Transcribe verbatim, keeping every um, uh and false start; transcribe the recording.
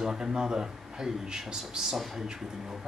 Like another page, a sort of sub-page within your